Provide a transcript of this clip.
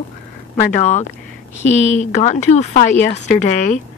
My dog. He got into a fight yesterday.